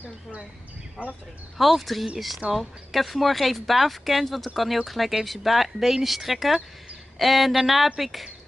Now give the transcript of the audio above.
2:30. 2:30 is het al. Ik heb vanmorgen even baan verkend, want dan kan hij ook gelijk even zijn benen strekken. En daarna heb ik